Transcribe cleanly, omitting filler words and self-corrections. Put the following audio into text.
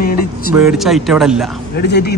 മേടിച്ച ഐറ്റം ഇവിടെ അല്ല.